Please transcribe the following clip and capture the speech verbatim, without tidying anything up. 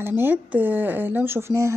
علامات لو شفناها.